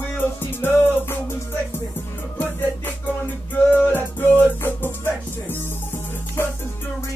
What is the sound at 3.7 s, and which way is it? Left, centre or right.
Music, left.